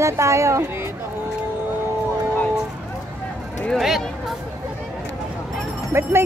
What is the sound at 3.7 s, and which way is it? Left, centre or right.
Speech, centre.